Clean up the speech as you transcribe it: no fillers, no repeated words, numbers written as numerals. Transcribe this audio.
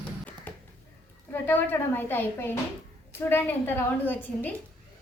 రొట్టె కొట్టడం అయితే అయిపోయింది. చూడండి ఎంత రౌండ్గా వచ్చింది.